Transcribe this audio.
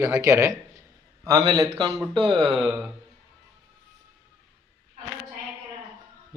ಹಾಕ್ಯಾರೆ. ಆಮೇಲೆ ಎತ್ಕೊಂಡ್ಬಿಟ್ಟು.